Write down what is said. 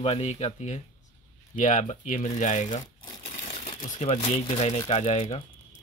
वाली एक आती है, ये मिल जाएगा। उसके बाद ये एक डिज़ाइन एक आ जाएगा।